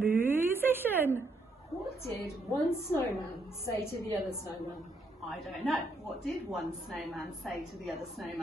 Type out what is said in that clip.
Musician. What did one snowman say to the other snowman? I don't know. What did one snowman say to the other snowman?